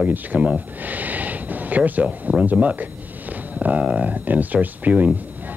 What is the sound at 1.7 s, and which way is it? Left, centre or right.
Speech, right.